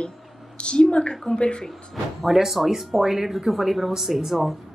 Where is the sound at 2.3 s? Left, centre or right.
Centre.